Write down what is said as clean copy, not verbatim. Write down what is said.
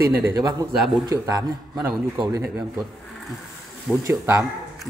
Tin này để cho bác mức giá 4,8 triệu nhé. Bác nào có nhu cầu liên hệ với em Tuấn. 4,8 triệu.